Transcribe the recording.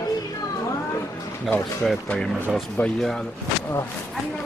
No, aspetta che mi sono sbagliato. Ah.